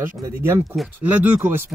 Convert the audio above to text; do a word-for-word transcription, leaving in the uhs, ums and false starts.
On a des gammes courtes. La deux correspond